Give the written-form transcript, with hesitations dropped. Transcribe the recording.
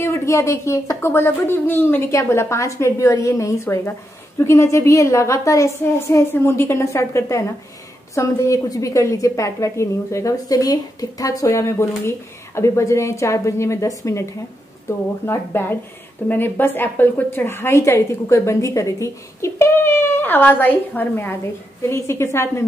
उठ गया, देखिए सबको बोला गुड इवनिंग। मैंने क्या बोला, 5 मिनट भी और ये नहीं सोएगा, क्योंकि ना जब ये लगातार ऐसे ऐसे ऐसे मुंडी करना स्टार्ट करता है ना, तो समझ ये कुछ भी कर लीजिए, पैट वैट ये नहीं सोएगा। बस चलिए ठीक ठाक सोया मैं बोलूंगी। अभी बज रहे हैं 4 बजने में 10 मिनट है, तो not bad. तो मैंने बस एप्पल को चढ़ाई जा रही थी, कुकर बंद ही कर रही थी कि पे आवाज आई और मैं आ गई। चलिए इसी के साथ मैं।